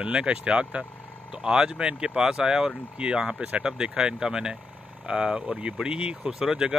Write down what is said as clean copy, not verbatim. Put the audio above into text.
मिलने का इश्तियाक था, तो आज मैं इनके पास आया और इनकी यहाँ पे सेटअप देखा इनका मैंने, और ये बड़ी ही खूबसूरत जगह।